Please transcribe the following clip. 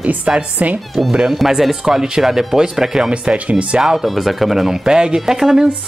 Estar sem o branco, mas ela escolhe tirar depois pra criar uma estética inicial, talvez a câmera não pegue. É aquela